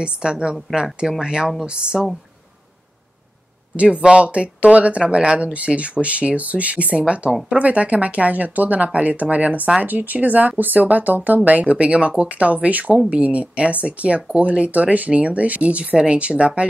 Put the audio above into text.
Sei se tá dando pra ter uma real noção. De volta e toda trabalhada nos cílios postiços e sem batom. Aproveitar que a maquiagem é toda na paleta Mariana Saad e utilizar o seu batom também. Eu peguei uma cor que talvez combine. Essa aqui é a cor Leitoras Lindas e, diferente da paleta,